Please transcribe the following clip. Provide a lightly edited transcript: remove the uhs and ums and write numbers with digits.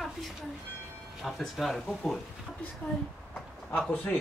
A piscari. A piscari, cu cui? A piscari. Ah, così?